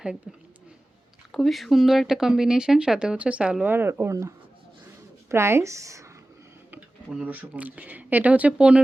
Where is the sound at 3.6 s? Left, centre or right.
Right.